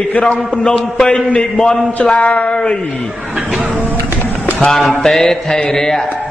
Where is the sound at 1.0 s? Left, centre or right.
Centre.